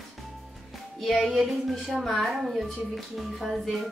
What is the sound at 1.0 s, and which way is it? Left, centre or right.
Speech, centre.